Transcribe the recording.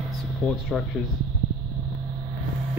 Support structures.